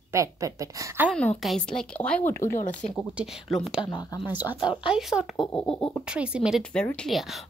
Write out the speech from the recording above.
Bad, bad, bad. I don't know, guys, like, why would uLuyolo think ukuthi lo mntwana wakaMayiso? I thought Tracy made it very clear.